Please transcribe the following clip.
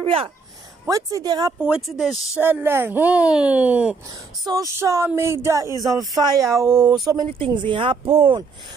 Wetin dey happen? Wetin dey shele? Social media is on fire. Oh, so many things dey happen.